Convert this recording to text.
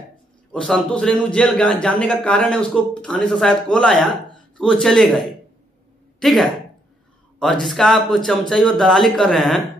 और संतोष रेणु जेल जाने का कारण है, उसको थाने से शायद कॉल आया तो वो चले गए, ठीक है। और जिसका आप चमचाई और दलाली कर रहे हैं।